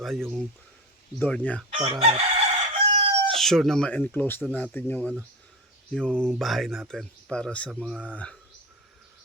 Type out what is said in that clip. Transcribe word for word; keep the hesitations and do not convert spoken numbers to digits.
Yung door niya para sure na ma-enclose na natin yung ano, yung bahay natin para sa mga.